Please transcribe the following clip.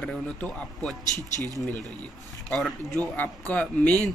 रहे हो ना तो आपको अच्छी चीज़ मिल रही है। और जो आपका मेन।